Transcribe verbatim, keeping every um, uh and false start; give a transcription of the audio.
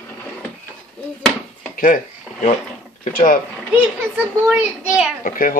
Okay, you want? Good job. We put some more in there. Okay, hold.